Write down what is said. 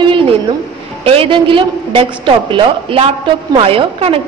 നിന്നും ഏതെങ്കിലും ഡെസ്ക്ടോപ്പിലോ ലാപ്ടോപ്പുമായോ കണക്ട്.